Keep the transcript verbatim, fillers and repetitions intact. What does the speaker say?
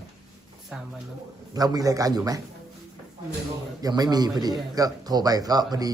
สามวันครับ เรามีรายการอยู่ไหม ยังไม่มีพอดี ก็โทรไปก็พอดี